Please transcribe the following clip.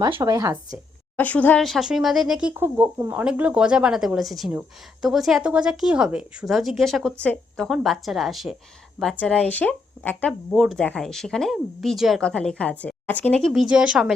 মা সবাই হাসছে। আর সুধার শাশুড়ি মাদের নাকি খুব অনেকগুলো গজা বানাতে বলেছে ঝিনুক। তো বলছে এত গজা কি হবে, সুধাও জিজ্ঞাসা করছে। তখন বাচ্চারা আসে, বাচ্চারা এসে একটা বোর্ড দেখায়, সেখানে বিজয়ের কথা লেখা আছে। আজকে নাকি বিজয়ের সম্মেলন।